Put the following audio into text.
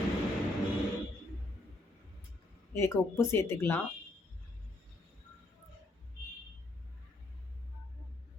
இதுக்கு உப்பு சேர்த்துக்கலாம்.